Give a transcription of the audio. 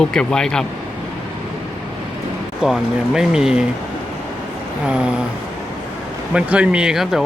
เก็บไว้ครับ ก่อนเนี่ยไม่มี มันเคยมีครับแต่